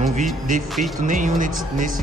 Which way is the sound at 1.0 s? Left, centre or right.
Right.